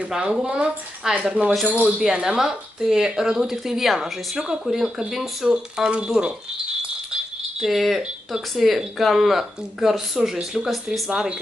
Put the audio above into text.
Brangų, manau. Ai, dar nuvažiavau į B&M, tai radau tik tai vieną žaisliuką, kurį kabinsiu ant durų. Tai toksai gan garsus žaisliukas, 3 svarai.